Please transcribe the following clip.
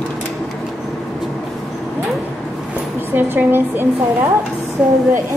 Okay. I'm just going to turn this inside out so the